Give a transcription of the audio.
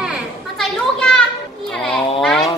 เข้าใจลูกยังนี่แหละได้